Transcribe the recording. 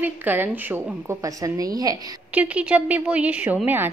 With Karan show उनको पसंद नहीं है, क्योंकि जब भी वो ये शो में आते।